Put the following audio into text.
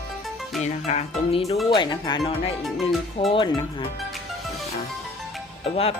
นี่นะคะ ตรงนี้ด้วยนะคะ นอนได้อีกหนึ่งคนนะคะ แต่ว่า